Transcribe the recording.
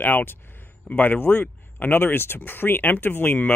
Out by the root. Another is to preemptively mow.